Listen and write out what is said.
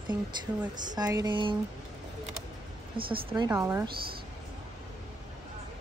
Nothing too exciting. This is $3.